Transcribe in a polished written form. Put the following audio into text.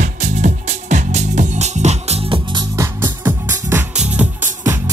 (no speech)